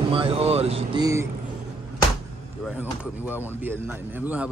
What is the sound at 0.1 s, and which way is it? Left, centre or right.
Speech, centre.